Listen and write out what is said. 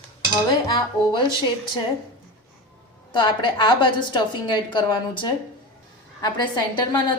હવે આ Oval shape છે, તો આપણે આ બાજુ સ્ટફિંગ એડ કરવાનું છે. આપણે સેન્ટરમાં.